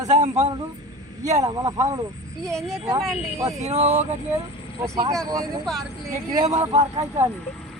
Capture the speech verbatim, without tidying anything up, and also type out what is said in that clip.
వ్యవసాయం పనులు ఇయ్యాల మన పనులు. ఏం చేస్తామండి? ఓ సినిమా పోకట్లేదు, ఓ పార్క్ లేదు, పార్క్ లేదు. ఇదే మన పార్క్ అవుతుంది.